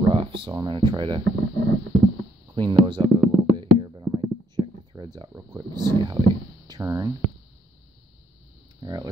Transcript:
Rough, so I'm going to try to clean those up a little bit here, but I might check the threads out real quick to see how they turn. All right,